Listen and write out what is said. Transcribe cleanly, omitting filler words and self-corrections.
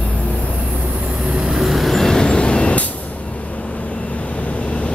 (no speech)